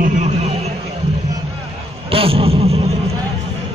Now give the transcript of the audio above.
To.